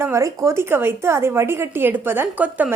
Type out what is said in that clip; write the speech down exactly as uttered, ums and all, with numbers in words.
வரை கொதிக்க வைத்து அதை வடிகட்டி எடுப்பதான் கொத்தமல்லி.